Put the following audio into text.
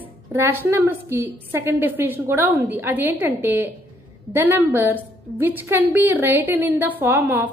Rational నెంబర్స్కి second definition కూడా ఉంది. అదేంటంటే the numbers which can be written in the form of